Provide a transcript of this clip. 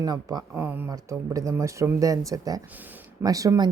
ಏನಪ್ಪ ಮರ್ತೋಗ್ಬಿಟ್ಟಿದೆ, ಮಶ್ರೂಮ್ದೇ ಅನಿಸುತ್ತೆ. ಮಶ್ರೂಮ್.